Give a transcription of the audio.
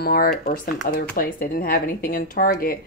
Walmart or some other place. They didn't have anything in Target.